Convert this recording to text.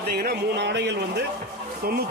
பார்த்தீங்கன்னா 3 ஆடைகள் வந்து 90.